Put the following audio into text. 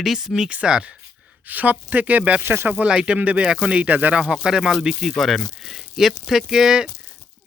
Ladies mixer সব থেকে ব্যবসা সফল আইটেম দেবে এখন এইটা, যারা হকারে মাল বিক্রি করেন। এর থেকে।